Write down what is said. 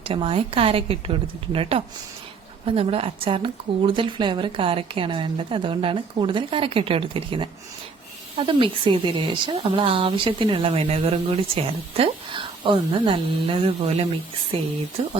മായ കാരക്ക ഇട്ട് കൊടുത്തിട്ടുണ്ട് കേട്ടോ. അപ്പോൾ നമ്മുടെ അച്ചാറിന് കൂടുതൽ ഫ്ലേവർ കാരക്കയാണ് വേണ്ടത്, അതുകൊണ്ടാണ് കൂടുതൽ കാരക്ക ഇട്ട് കൊടുത്തിരിക്കുന്നത്. അത് മിക്സ് ചെയ്തതിന് ശേഷം നമ്മൾ ആവശ്യത്തിനുള്ള വിനെഗറും കൂടി ചേർത്ത് ഒന്ന് നല്ലതുപോലെ മിക്സ് ചെയ്ത്.